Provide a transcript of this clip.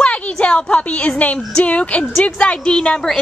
Waggytail puppy is named Duke, and Duke's ID number